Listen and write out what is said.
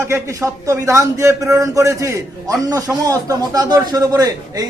একটি সত্য বিধান দিয়ে প্রেরণ করেছি। অন্য সমস্ত মতাদর্শের উপরে এই।